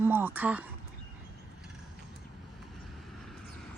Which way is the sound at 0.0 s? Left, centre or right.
Centre.